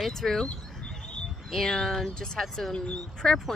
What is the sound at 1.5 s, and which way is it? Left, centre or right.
Speech, centre.